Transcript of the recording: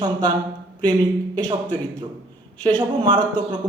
সন্তান, প্রেমিক এসব চরিত্র, সেসবও মারাত্মক রকম।